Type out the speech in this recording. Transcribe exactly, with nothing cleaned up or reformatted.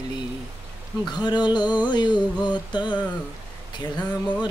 ঘৰলৈ উভতা খেলা।